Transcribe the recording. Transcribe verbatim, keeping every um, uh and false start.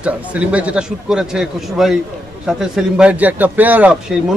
সেলিম ভাই যেটা শুট করেছে, খসরু ভাই সাথে সেলিম ভাইয়ের যে একটা পেয়ার আপ, সেই।